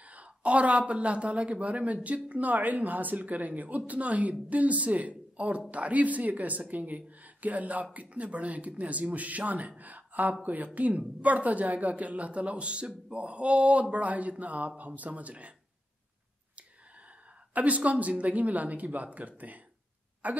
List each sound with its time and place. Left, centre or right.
0.0 s a woman's voice: right
17.6 s speech: right